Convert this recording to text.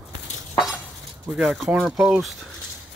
We got a corner post.